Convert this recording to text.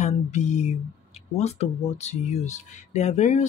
Can be, what's the word to use? There are various.